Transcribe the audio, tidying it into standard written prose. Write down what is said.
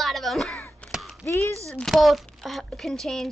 Lot of them. These both contain